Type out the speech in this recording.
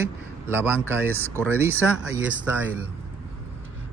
La banca es corrediza, ahí está el